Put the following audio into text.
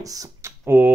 Og